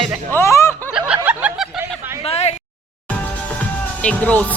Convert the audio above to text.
Bye. Egg roast.